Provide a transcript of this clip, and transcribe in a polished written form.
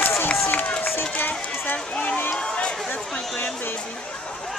CJ, is that your name? That's my grandbaby.